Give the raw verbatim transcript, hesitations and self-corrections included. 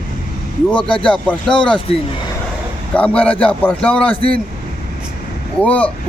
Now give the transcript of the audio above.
युवकाच्या प्रश्नावर असतील, कामगाराच्या प्रश्नावर असतील व.